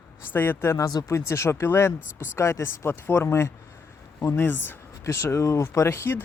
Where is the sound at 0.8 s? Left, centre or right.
Left.